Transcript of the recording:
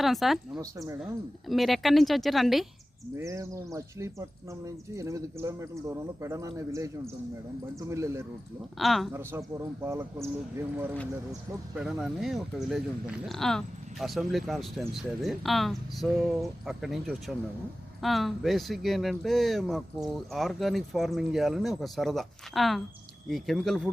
Sir. నమస్తే madam. మీరు ఎక్కడి నుంచి వచ్చారండి? మేము మచిలీపట్నం నుంచి 8 కిలోమీటర్ల దూరంలో పెడన అనే విలేజ్ ఉంటుంది మేడం. బంటుమిల్లి వెళ్ళే రూట్లో, నరసాపురం, పాలకొల్లు, భీమవరం వెళ్ళే రూట్లో పెడన అని ఒక విలేజ్ ఉంటుంది. అసెంబ్లీ కాన్స్టిట్యున్సీ అది. సో అక్కడి నుంచి వచ్చాం మేము. బేసిక్ ఏంటంటే మాకు ఆర్గానిక్ ఫార్మింగ్ చేయాలని ఒక సరదా. ఈ కెమికల్ ఫుడ్.